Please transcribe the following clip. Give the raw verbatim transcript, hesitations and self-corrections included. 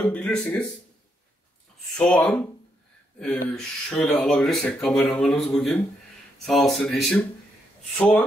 Bilirsiniz soğan, şöyle alabilirsek kameramanımız bugün sağ olsun eşim. Soğan.